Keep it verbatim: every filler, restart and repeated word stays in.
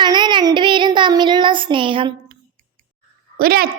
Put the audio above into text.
രണ്ടുപേരും തമ്മിലുള്ള സ്നേഹം. ഒരു.